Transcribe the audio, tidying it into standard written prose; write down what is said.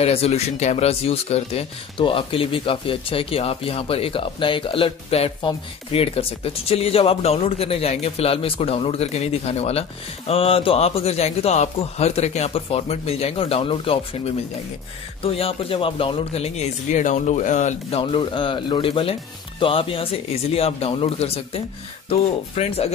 Resolution cameras use करते हैं तो आपके लिए भी काफ़ी अच्छा है कि आप यहाँ पर एक अपना एक अलग प्लेटफॉर्म क्रिएट कर सकते हैं। तो चलिए, जब आप डाउनलोड करने जाएंगे, फिलहाल मैं इसको डाउनलोड करके नहीं दिखाने वाला, तो आप अगर जाएंगे तो आपको हर तरह के यहाँ पर फॉर्मेट मिल जाएंगे और डाउनलोड के ऑप्शन भी मिल जाएंगे। तो यहाँ पर जब आप डाउनलोड कर लेंगे, easily downloadable है, तो आप यहाँ से इजीली आप डाउनलोड कर सकते हैं। तो फ्रेंड्स, अगर